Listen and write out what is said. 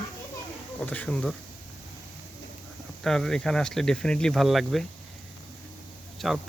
কত সুন্দর। আপনার এখানে আসলে ডেফিনেটলি ভালো লাগবে।